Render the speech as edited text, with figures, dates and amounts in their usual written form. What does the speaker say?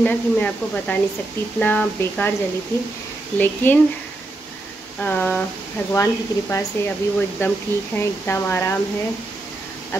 ना कि मैं आपको बता नहीं सकती, इतना बेकार जली थी। लेकिन भगवान की कृपा से अभी वो एकदम ठीक है, एकदम आराम है।